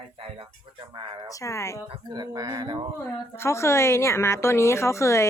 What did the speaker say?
ใจแล้วเขาก็จะมาแล้ว ใช่ เขาเกิดมาแล้ว เขาเคยเนี่ยหมาตัวนี้เขาเคย